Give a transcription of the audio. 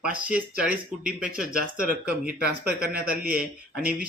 540 कोटींपेक्षा जास्त रक्कम ही ट्रान्सफर करण्यात आली आहे आणि.